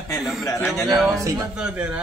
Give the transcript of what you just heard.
El hombre araña le cocina.